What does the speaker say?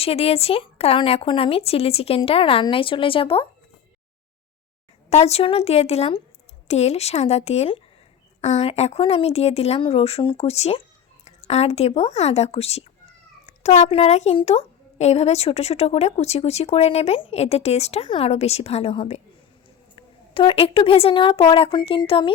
বসিয়ে দিয়েছি, কারণ এখন আমি চিলি চিকেনটা রান্নায় চলে যাব। তার জন্য দিয়ে দিলাম তেল, সাদা তেল। আর এখন আমি দিয়ে দিলাম রসুন কুচি আর দেব আদা কুচি। তো আপনারা কিন্তু এইভাবে ছোট ছোট করে কুচি কুচি করে নেবেন, এতে টেস্টটা আরও বেশি ভালো হবে। তো একটু ভেজে নেওয়ার পর এখন কিন্তু আমি